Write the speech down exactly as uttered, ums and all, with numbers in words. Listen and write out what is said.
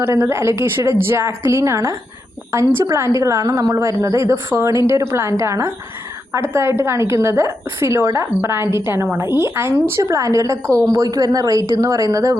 പറയുന്നത് അലോക്കേഷ്യയുടെ ജാക്ലിൻ ആണ്. അഞ്ച് പ്ലാന്റുകളാണ് നമ്മൾ വരുന്നത്. ഇത് ഫേണിന്റെ ഒരു പ്ലാന്റ് ആണ്. അടുത്തതായിട്ട് കാണിക്കുന്നത് ഫിലോഡ ബ്രാൻഡിറ്റാനമാണ്. ഈ അഞ്ച് പ്ലാന്റുകളുടെ കോംബോയ്ക്ക് വരുന്ന റേറ്റ് എന്ന് പറയുന്നത്.